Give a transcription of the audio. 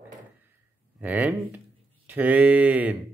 And 10.